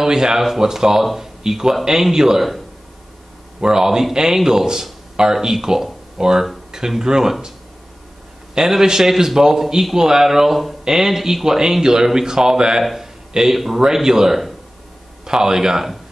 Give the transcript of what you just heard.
We have what's called equiangular, where all the angles are equal or congruent. And if a shape is both equilateral and equiangular, we call that a regular polygon.